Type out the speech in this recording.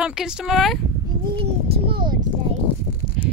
Pumpkins tomorrow? You mean tomorrow today?